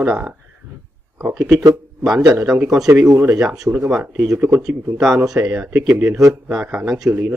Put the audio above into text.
Đã có cái kích thước bán dẫn ở trong cái con CPU nó để giảm xuống đó các bạn, thì giúp cho con chip của chúng ta nó sẽ tiết kiệm điện hơn và khả năng xử lý nó.